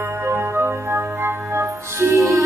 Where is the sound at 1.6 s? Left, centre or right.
Right.